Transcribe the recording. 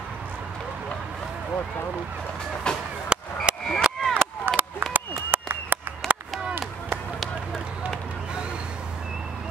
Oh, Tommy.